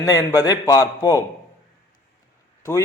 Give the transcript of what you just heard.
என்ன என்பதை பார்ப்போம். தூய.